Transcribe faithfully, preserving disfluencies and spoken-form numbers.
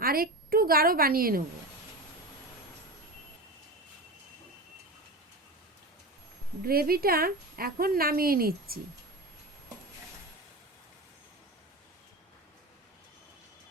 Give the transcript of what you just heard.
আর একটু গাঢ় বানিয়ে নেব। গ্রেভিটা এখন নামিয়ে নিচ্ছি।